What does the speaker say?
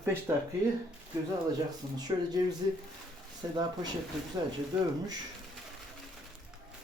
5 dakikayı göze alacaksınız. Şöyle cevizi Seda poşette güzelce dövmüş.